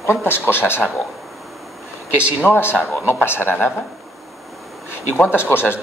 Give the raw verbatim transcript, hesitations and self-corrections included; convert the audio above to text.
¿Cuántas cosas hago que si no las hago no pasará nada? ¿Y cuántas cosas